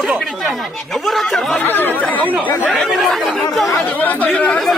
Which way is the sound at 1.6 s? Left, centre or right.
Left.